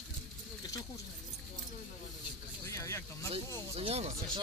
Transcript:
Якщо хочете. Як там, на кого? Заява?